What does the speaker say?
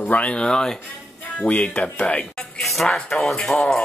Ryan and I, we ate that bag. Slap those balls!